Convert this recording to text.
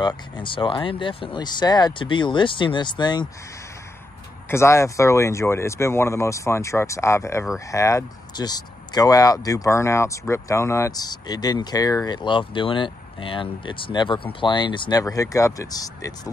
And so I am definitely sad to be listing this thing because I have thoroughly enjoyed it. It's been one of the most fun trucks I've ever had. Just go out, do burnouts, rip donuts. It didn't care. It loved doing it, and it's never complained. It's never hiccuped. It's